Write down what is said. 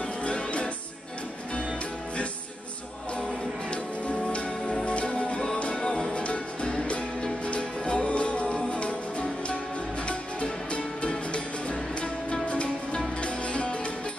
And they're singing this is all.